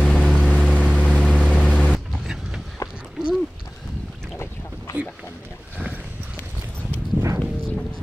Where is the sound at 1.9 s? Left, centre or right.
Centre.